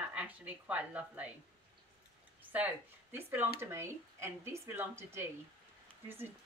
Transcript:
Actually quite lovely. So this belonged to me and this belonged to Dee. This is